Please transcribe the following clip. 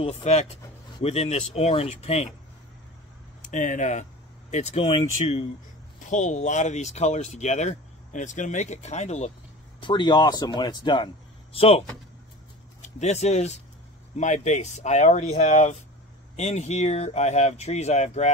Effect within this orange paint. And it's going to pull a lot of these colors together, and it's going to make it kind of look pretty awesome when it's done. So this is my base. I already have in here, I have trees, I have grass.